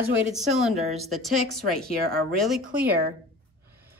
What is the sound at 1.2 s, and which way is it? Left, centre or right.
Speech, centre.